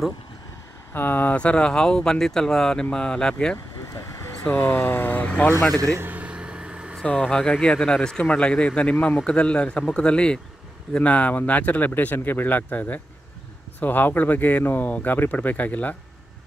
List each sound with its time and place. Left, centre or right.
0.9 s speech: left; by 3.5 s centre
4.5 s speech: left
5.2 s speech: centre
6.1 s vehicle: centre
7.2 s speech: centre